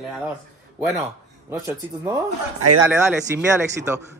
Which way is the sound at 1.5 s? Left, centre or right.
Centre.